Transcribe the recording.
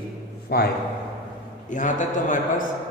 5। यहाँ तक तो हमारे पास।